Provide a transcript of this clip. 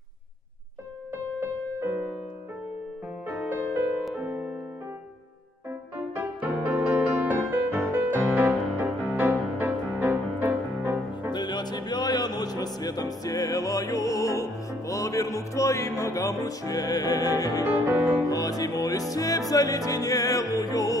Для тебя я ночь рассветом сделаю, поверну к твоим ногам ручей, а зимой степь заледенелую.